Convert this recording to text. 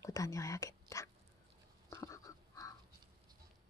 다녀야겠다.